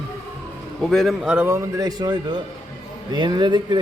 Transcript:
Bu benim arabamın direksiyonuydu. Yeniledik.